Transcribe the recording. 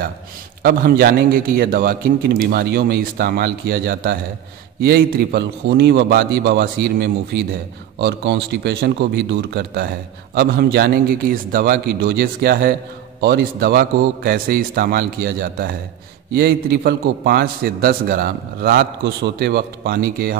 अब हम जानेंगे कि यह दवा किन किन बीमारियों में इस्तेमाल किया जाता है। यह इत्रीफल खूनी व बादी बवासीर में मुफीद है और कॉन्स्टिपेशन को भी दूर करता है। अब हम जानेंगे कि इस दवा की डोजेस क्या है और इस दवा को कैसे इस्तेमाल किया जाता है। यह इत्रीफल को 5 से 10 ग्राम रात को सोते वक्त पानी के।